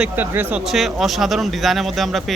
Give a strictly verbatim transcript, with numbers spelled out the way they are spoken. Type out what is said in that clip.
প্রত্যেকটা ড্রেস হচ্ছে অসাধারণ ডিজাইনের মধ্যে আমরা পেয়ে।